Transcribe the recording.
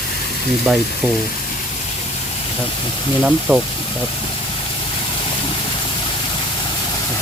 มีใบโพ ครับมีน้ำตกครับ